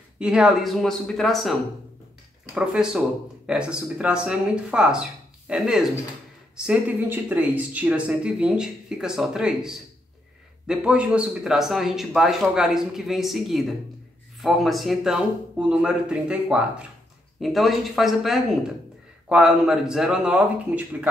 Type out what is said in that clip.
E realizo uma subtração. Professor, essa subtração é muito fácil. É mesmo. 123 tira 120, fica só 3. Depois de uma subtração, a gente baixa o algarismo que vem em seguida. Forma-se, então, o número 34. Então, a gente faz a pergunta. Qual é o número de 0 a 9 que multiplicado